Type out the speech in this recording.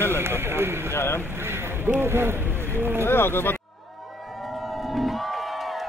Sellelda. Ja, jah. No jaa, aga.